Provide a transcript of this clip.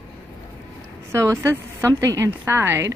So it says something inside.